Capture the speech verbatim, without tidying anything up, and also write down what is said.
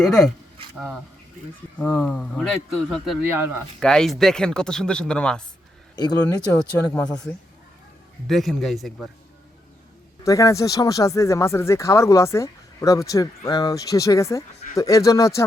এটা হ্যাঁ, ওটাই তো সবচেয়ে রিয়াল মাছ। গাইস দেখেন কত সুন্দর সুন্দর মাছ, এগুলোর নিচে হচ্ছে অনেক মাছ আছে, দেখেন গাইস একবার। তো এখানে হচ্ছে সমস্যা আছে যে মাছের যে খাবারগুলো আছে ওটা হচ্ছে শেষ হয়ে গেছে, তো এর জন্য হচ্ছে।